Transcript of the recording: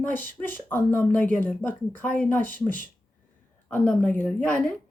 Kaynaşmış anlamına gelir. Bakın, kaynaşmış anlamına gelir. Yani.